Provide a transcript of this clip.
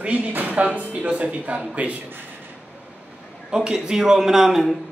Really becomes philosophical question. Okay, zero ምናምን።